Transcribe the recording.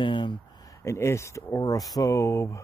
Am an ist or a phobe.